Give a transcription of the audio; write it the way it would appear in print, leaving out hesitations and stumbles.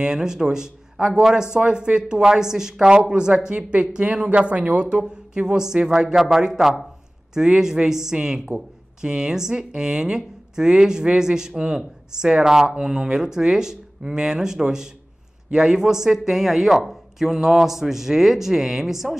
Menos 2. Agora é só efetuar esses cálculos aqui, pequeno gafanhoto, que você vai gabaritar. 3 vezes 5, 15, n. 3 vezes 1 será um número 3, menos 2. E aí você tem aí, ó, que o nosso G de M, isso é um